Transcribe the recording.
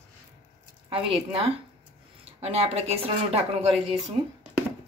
આવી રીતના. અને આપણે કેસરોલનું ઢાંકણું કરી દઈશું.